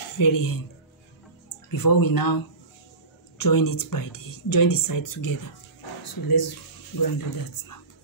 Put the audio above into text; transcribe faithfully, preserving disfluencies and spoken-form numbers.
very end before we now join it by the join the side together. So let's go and do that now.